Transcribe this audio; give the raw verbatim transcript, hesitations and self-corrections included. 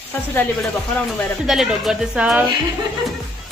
ससुरालीबाट भर्खर आउनु भएर दाले ढोक गर्दैछ।